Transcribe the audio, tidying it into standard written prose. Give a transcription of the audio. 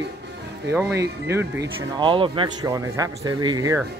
The only nude beach in all of Mexico, and it happens to be here.